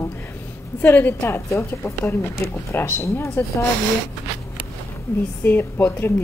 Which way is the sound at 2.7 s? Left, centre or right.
Left.